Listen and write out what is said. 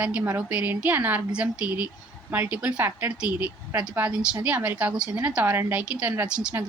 దానికి మరో పేరేంటి? Anarchism theory, multiple factor theory. ప్రతిపాదించినది అమెరికాకు చెందిన థార్న్డైక్. ఇతను రచించిన.